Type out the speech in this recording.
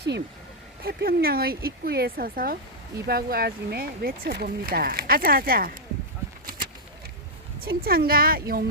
힘, 태평양의 입구에 서서 이바구 아짐에 외쳐봅니다. 아자아자! 칭찬과.